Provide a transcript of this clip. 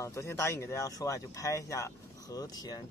昨天答应给大家说啊，就拍一下和田。